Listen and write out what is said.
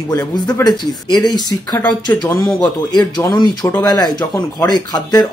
বলে, বুঝতে পেরেছিস? এর এই শিক্ষাটা হচ্ছে জন্মগত। এর জননী ছোটবেলায় যখন ঘরে খাদ্যের